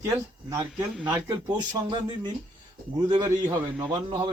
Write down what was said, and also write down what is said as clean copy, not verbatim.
নারকেল নারকেল পৌষ সংক্রান্তির দিন গুরুদেবের এই হবে, নবান্ন হবে।